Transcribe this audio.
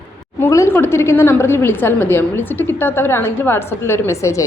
മുകളിൽ കൊടുത്തിരിക്കുന്ന നമ്പറിൽ വിളിച്ചാൽ മതിയാവും. വിളിച്ചിട്ട് കിട്ടാത്തവരാണെങ്കിൽ വാട്സപ്പിൽ ഒരു മെസ്സേജ്.